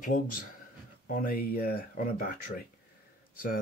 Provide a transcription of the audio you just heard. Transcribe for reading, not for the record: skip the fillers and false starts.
Plugs on a battery. So.